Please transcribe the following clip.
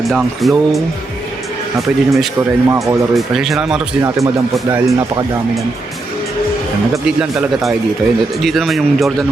Dunk Low. Pwede nyo ma-score yan yung mga colorway. Pasensya na mga trops, di natin madampot dahil napakadami yan. Nag-update lang talaga tayo dito. Ayun, dito naman yung Jordan.